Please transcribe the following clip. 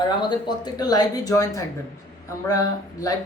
আর আমাদের প্রত্যেকটা লাইভে জয়েন থাকবেন, আমরা লাইভ।